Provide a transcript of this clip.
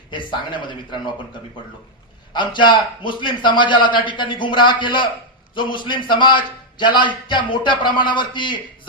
हे सांगण्यामध्ये मित्रांनो आपण कमी पडलो. आमच्या मुस्लिम समाजाला त्या ठिकाणी गुमराह केलं. जो मुस्लिम समाज ज्याला इतक्या मोठ्या प्रमाणावरती.